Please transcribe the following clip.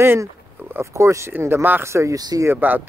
Of course, in the Machzor you see about